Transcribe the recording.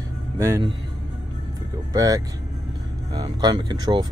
Then if we go back, climate control for